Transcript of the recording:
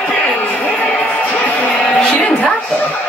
She didn't tap though.